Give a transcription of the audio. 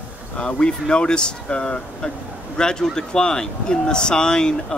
We've noticed a gradual decline in the sign.